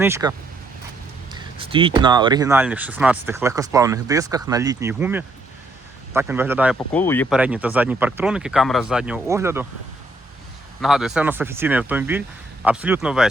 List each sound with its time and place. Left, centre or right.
0.0 s speech: centre
10.8 s speech: centre